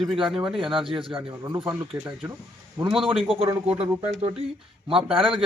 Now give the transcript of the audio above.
కానివ్వండి, ఎన్ఆర్జీఎస్ కానివ్వండి, రెండు ఫండ్లు కేటాయించడం. మున్ముందు కూడా ఇంకొక 2 కోట్ల రూపాయలతోటి మా ప్యానెల్.